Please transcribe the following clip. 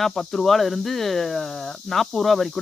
10 ரூபால இருந்து 40 ரூபா வரைக்கும்.